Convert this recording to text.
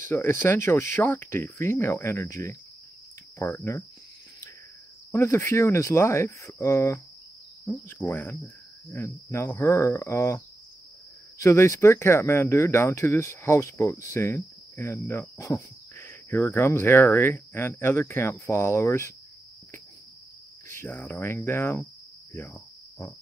Essential Shakti, female energy partner. One of the few in his life, it was Gwen, and now her. So they split Kathmandu down to this houseboat scene, and here comes Harry and other camp followers shadowing them. Yeah.